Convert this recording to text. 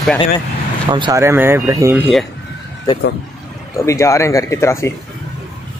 पे आए हैं हम सारे, मैं इब्राहिम, ये देखो। तो अभी जा रहे हैं घर की तरफ ही।